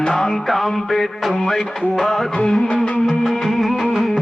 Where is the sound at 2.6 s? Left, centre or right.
Left.